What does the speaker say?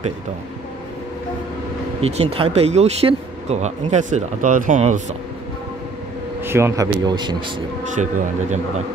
北的，毕竟台北优先，够啊，应该是的，都通常是少。希望台北优先使用，谢谢各位，再见，拜拜。